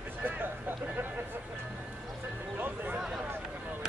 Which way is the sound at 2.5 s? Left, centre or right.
Right.